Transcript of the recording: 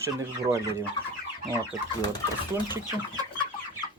Бройлерів. Ось такі от красунчики.